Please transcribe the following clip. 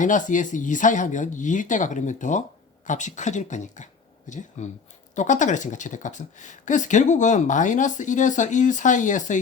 마이너스 2에서 2 사이 하면 2일 때가 그러면 더 값이 커질 거니까. 그지? 똑같다 그랬으니까 최대값은. 그래서 결국은 마이너스 1에서 1 사이에서의.